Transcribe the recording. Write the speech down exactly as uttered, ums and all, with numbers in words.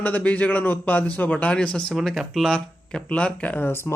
ಬಣ್ಣದ ಬೀಜಗಳನ್ನು ಉತ್ಪಾದಿಸುವ ಬಟಾಣಿಯ ಸಸ್ಯವನ್ನು capital R capital R. Small.